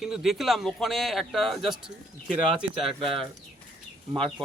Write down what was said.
কিন্তু দেখলাম ওখানে একটা জাস্ট ঘেরা আছে, একটা মার্ক।